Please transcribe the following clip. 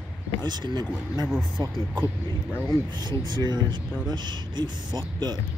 Light skin nigga would never fucking cook me, bro. I'm so serious, bro. They fucked up.